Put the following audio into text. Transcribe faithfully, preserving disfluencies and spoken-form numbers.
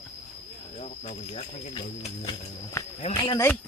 Rồi đó, bắt đầu mình vớt mấy cái bự mình. Mày máy lên đi.